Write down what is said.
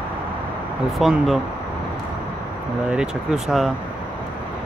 Al fondo, a la derecha cruzada.